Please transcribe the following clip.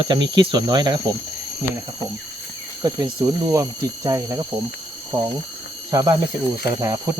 จะมีคริสต์ส่วนน้อยนะครับผมนี่นะครับผม ก็จะเป็นศูนย์รวมจิตใจนะครับผมของชาวบ้านแม่สะอูศาสนาพุทธ